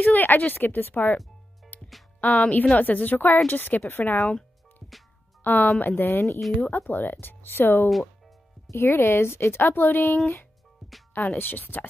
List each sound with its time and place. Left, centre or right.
0.0 s speech: left
1.7 s music: left
2.1 s a woman's voice: left
5.4 s speech: left
6.7 s speech: left
8.6 s music: left
8.9 s speech: left
10.8 s music: centre
11.1 s speech: left